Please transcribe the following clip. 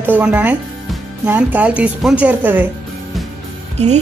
കൊണ്ടാണ് ഞാൻ 1/4 ടീസ്പൂൺ ചേർത്തത്. ഇനി